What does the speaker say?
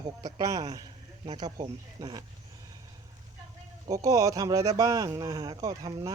6 ตะกร้านะครับผมนะฮะ โกโก้เอาทำอะไรได้บ้างนะฮะก็ทำน้